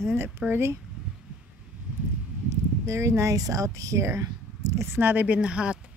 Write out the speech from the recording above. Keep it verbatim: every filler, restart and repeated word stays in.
Isn't it pretty? Very nice out here. It's not even hot.